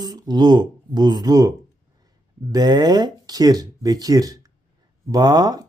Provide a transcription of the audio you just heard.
Lu, buzlu. Bekir, Bekir. Ba.